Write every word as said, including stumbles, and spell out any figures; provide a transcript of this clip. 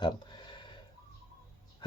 ครับ